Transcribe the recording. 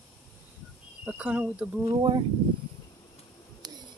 The canoe with the blue door.